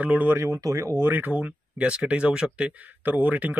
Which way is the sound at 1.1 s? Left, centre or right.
Right.